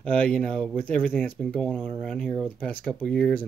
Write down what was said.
You know, with everything that's been going on around here over the past couple years.